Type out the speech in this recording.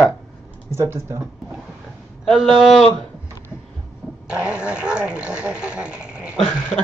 Except this no. Hello.